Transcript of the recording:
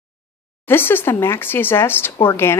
This is the MaxiZest Organic.